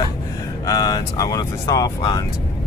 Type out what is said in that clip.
And I'm one of the staff, and